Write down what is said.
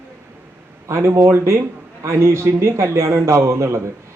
അനുമോളുടെയും അനീഷിന്റെയും കല്യാണം ഉണ്ടാവുമോ എന്നുള്ളത്.